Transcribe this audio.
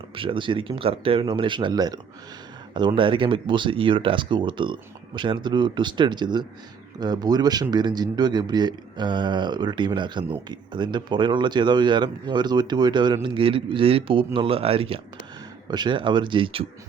പക്ഷേ അത് ശരിക്കും കറക്റ്റായ നോമിനേഷൻ അല്ലായിരുന്നു. അതുകൊണ്ടായിരിക്കാം ബിഗ് ബോസ് ഈ ഒരു ടാസ്ക് കൊടുത്തത്. പക്ഷേ അതിനകത്തൊരു ട്വിസ്റ്റ് അടിച്ചത്, ഭൂരിപക്ഷം പേരും ജിൻഡോ ഗബ്രിയെ ഒരു ടീമിലാക്കാൻ നോക്കി. അതിന്റെ പുറകിലുള്ള ചേതോവികാരം അവർ തോറ്റുപോയിട്ട് അവർ രണ്ടും ജയിലിൽ പോകും എന്നുള്ള ആയിരിക്കാം. പക്ഷേ അവർ ജയിച്ചു.